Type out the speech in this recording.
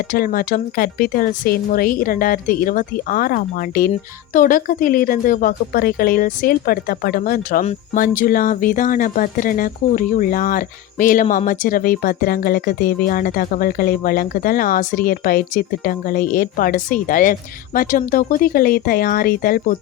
கற்றல் மற்றும் கற்பித்தல் செயல்முறை 2026ஆம் ஆண்டின் தொடக்கத்திலிருந்து வகுப்பறைகளில் செயல்படுத்தப்படும் என்றும் மஞ்சுளா விதான பத்திரன கூறியுள்ளார். மேலும் அமைச்சரவை பத்திரங்களுக்கு தேவையான தகவல்களை வழங்குதல், ஆசிரியர் பயிற்சி திட்டங்களை ஏற்பாடு செய்தல் மற்றும் தொகுதிகளை தயாரித்தல்,